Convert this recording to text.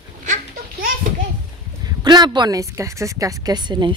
Aku gas, gas. Kenapa nih gas gas gas gas ini?